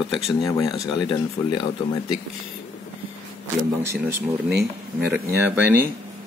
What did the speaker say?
Protectionnya banyak sekali dan fully automatic. Gelombang sinus murni. Mereknya apa ini?